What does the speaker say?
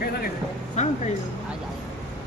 काय सांगायचं? सांग काही.